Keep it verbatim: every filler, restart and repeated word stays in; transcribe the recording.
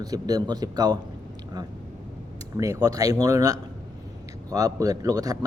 เซ็ปต์เดิมคอนเซ็ปต์เก่าอ่า มื้อนี้ขอไถหัวเลยเนาะ ขอเปิดโลกทัศน์